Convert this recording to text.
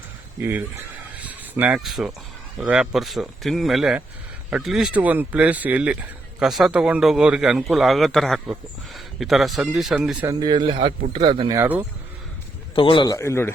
ಈ snacks, ರ್ಯಾಪರ್ಸು ತಿಂದಮೇಲೆ at least ಒಂದು place ಎಲ್ಲಿ ಕಸ ತೊಗೊಂಡೋಗೋರಿಗೆ ಅನುಕೂಲ ಆಗೋ ಥರ ಹಾಕಬೇಕು. ಈ ಥರ ಸಂಧಿ ಸಂಧಿ ಸಂಧಿಯಲ್ಲಿ ಹಾಕ್ಬಿಟ್ರೆ ಅದನ್ನು ಯಾರೂ ತಗೊಳ್ಳಲ್ಲ. ಇಲ್ಲಿ ನೋಡಿ.